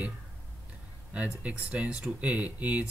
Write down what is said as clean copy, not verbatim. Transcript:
As x tends to a is.